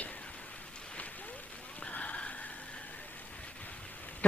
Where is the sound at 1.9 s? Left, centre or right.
Left.